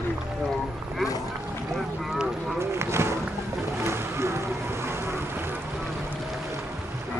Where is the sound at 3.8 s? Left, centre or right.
Right.